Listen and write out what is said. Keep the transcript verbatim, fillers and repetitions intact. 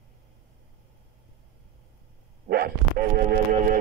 What?